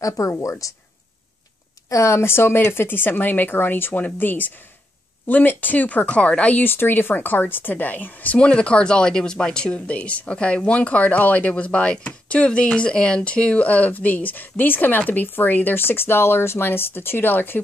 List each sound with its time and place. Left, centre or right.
0.0 s speech: left
1.9 s speech: left
2.2 s a woman's voice: left
6.6 s a woman's voice: left
8.4 s speech: left